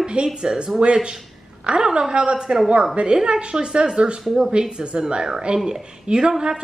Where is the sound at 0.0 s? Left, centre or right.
Right.